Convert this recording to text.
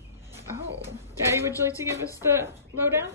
Oh, Daddy, would you like to give us the lowdown?